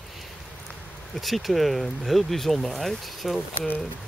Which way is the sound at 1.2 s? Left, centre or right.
Centre.